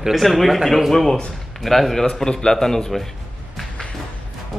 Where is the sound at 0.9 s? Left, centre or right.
Centre.